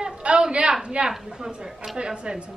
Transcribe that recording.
Oh, yeah, the concert. I thought y'all said something.